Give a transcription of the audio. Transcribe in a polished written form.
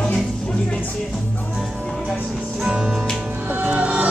You can see. You guys can see.